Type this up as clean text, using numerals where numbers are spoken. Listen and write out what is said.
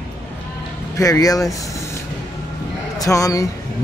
Perry Ellis, Tommy.